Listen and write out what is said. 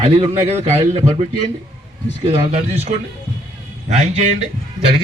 ఖాళీలు ఉన్నాయి కదా, ఖాళీని పర్మిట్ చేయండి, తీసుకెళ్ళి దాన్ని తీసుకోండి, న్యాయం చేయండి. జరిగి.